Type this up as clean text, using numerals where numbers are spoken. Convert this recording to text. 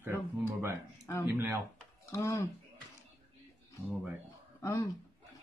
Okay, one more bite. อิ่มแล้ว One more bite.